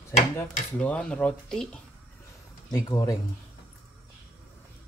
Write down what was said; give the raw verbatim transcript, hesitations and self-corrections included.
Sehingga keseluruhan roti digoreng.